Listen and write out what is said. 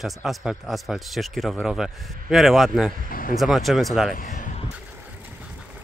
Czas asfalt, asfalt, ścieżki rowerowe, w miarę ładne, więc zobaczymy, co dalej.